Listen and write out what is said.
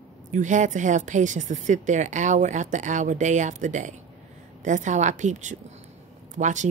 You had to have patience to sit there hour after hour, day after day. That's how I peeped you, watching.